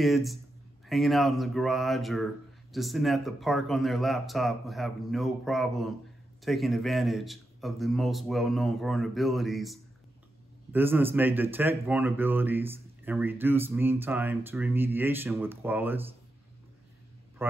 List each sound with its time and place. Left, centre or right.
0.0 s speech: centre
17.4 s a man's voice: centre